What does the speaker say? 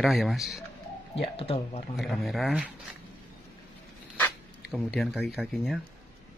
Merah ya, Mas? Ya, betul, warna merah. Kemudian kaki-kakinya.